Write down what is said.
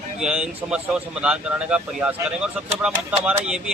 इन समस्याओं का समाधान कराने का प्रयास करेंगे। और सबसे बड़ा मुद्दा हमारा ये भी।